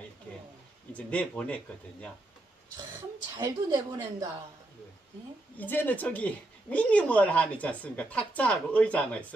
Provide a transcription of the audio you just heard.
이렇게 이제 내보냈거든요. 참 잘도 내보낸다. 예? 이제는 저기 미니멀한 있지 않습니까? 탁자하고 의자만 있어요.